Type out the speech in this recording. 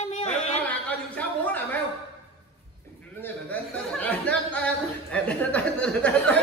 Mèo coi là coi Dương Sáu múa nè Mèo.